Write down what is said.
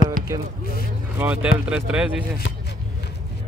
A ver quién va a meter el 3-3, dice.